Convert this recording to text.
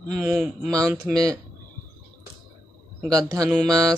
Mouth में गड्ढानुमा।